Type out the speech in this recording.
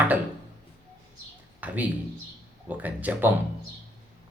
మాటలు అవి ఒక జపం.